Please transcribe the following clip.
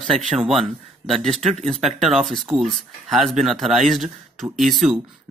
Section 1, the District Inspector of Schools has been authorized to issue.